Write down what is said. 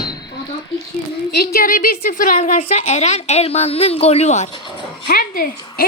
Adam ilk yarı. İlk yarı 1-0 arkadaşlar. Eren Elmalı'nın golü var. Hem de.